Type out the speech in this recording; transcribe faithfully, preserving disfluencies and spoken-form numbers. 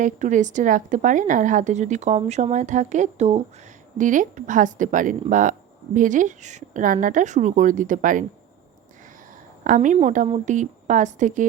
একটু রেস্টে রাখতে পারেন, আর হাতে যদি কম সময় থাকে তো ডিরেক্ট ভাজতে পারেন বা ভেজে রান্নাটা শুরু করে দিতে পারেন। আমি মোটামুটি পাঁচ থেকে।